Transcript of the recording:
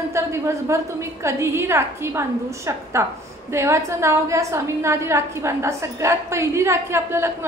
नंतर दिवसभर तुम्ही कधीही राखी बांधू शकता. देवाचं नाव घ्या, स्वामींना आधी राखी बांधा. सगळ्यात पहिली राखी आपल्याला.